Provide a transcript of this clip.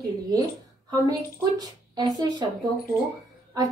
के लिए हमें कुछ ऐसे शब्दों को।